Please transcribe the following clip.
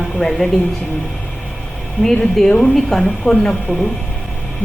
వెల్లడించింది. మీరు దేవుణ్ణి కనుక్కున్నప్పుడు.